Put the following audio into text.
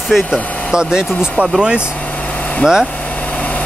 Perfeita, tá dentro dos padrões, né?